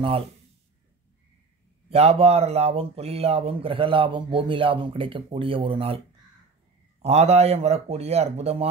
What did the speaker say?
நாள். வியாபார லாபம், தொழில் லாபம், கிரக லாபம், பூமி லாபம் கிடைக்கக்கூடிய ஒரு நாள். ஆதாயம் வரக்கூடிய அற்புதமான.